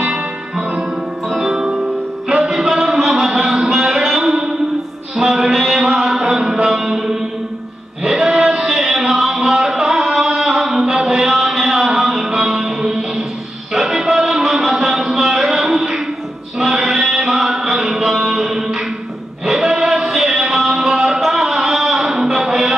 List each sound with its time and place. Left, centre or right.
0.0 s music: centre
2.5 s a sound: centre
6.2 s music: centre